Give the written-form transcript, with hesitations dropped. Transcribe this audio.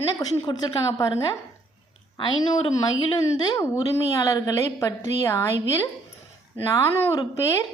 என்ன கொஷின் கொடுத்துருக்காங்க பாருங்கள். 500 மகிழுந்து உரிமையாளர்களை பற்றிய ஆய்வில் 400 பேர்.